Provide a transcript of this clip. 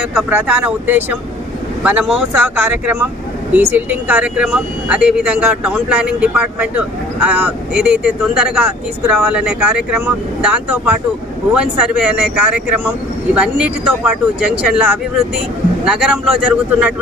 యొక్క ప్రధాన ఉద్దేశం వనమహోత్సవ కార్యక్రమం, డీసిల్టింగ్ కార్యక్రమం, అదేవిధంగా town planning department ఏదైతే తొందరగా తీసుకురావాలనే కార్యక్రమం, దాంతోపాటు భువన్ సర్వే అనే కార్యక్రమం, ఇవన్నిటితో పాటు జంక్షన్ల అభివృద్ధి, నగరంలో జరుగుతున్నటువంటి.